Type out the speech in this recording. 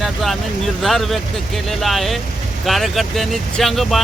आम्ही निर्धार व्यक्त केलेला आहे. कार्यकर्त्यांनी चंग.